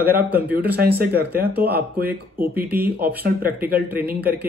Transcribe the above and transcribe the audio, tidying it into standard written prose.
अगर आप computer science से करते हैं तो आपको एक OPT optional practical training करके।